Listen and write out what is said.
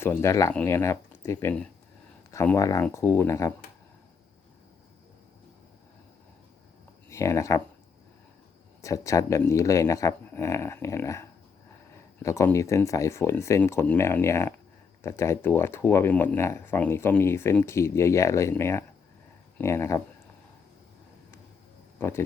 ส่วนด้านหลังเนี่ยนะครับที่เป็น คำว่ารางคู่นะครับ เนี่ยนะครับ ชัดๆแบบนี้เลยนะครับเนี่ยนะ แล้วก็มีเส้นสายฝนเส้นขนแมวเนี่ยกระจายตัวทั่วไปหมดนะฝั่งนี้ก็มีเส้นขีดเยอะแยะเลยเห็นไหมฮะ เนี่ยนะครับ ก็จะ